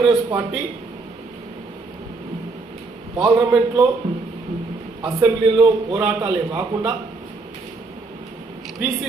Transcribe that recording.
Congress party పార్లమెంట్లో, అసెంబ్లీలో పోరాటాలే కాకుండా పీసీ.